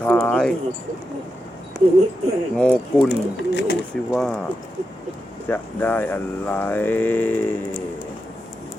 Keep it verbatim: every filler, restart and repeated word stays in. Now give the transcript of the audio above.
ท้าย โงกุลดูสิว่า จะได้อะไร